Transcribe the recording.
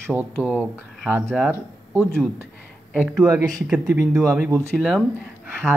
শতক, হাজার, অযুত। একটু আগে শিক্ষার্থীবৃন্দ আমি বলছিলাম।